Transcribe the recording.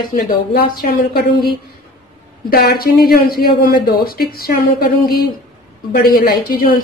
इसमें 2 ग्लास शामिल करूंगी। दालचीनी जो सी है वो मैं 2 स्टिक्स शामिल करूंगी। बड़ी इलायची जो।